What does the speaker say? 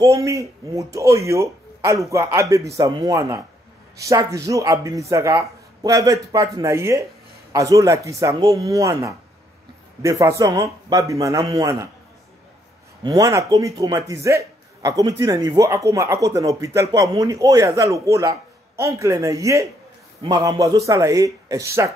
Akomi moto oyo aluka abebisa mwana. Chaque jour abimisaka private part na ye, azolakisa yango mwana de façon babima na mwana. Mwana akomi traumatisé, akomi ntina niveau akoma akota na hôpital mpo amoni oyo aza lokola oncle na ye, makambo azosala ye chaque.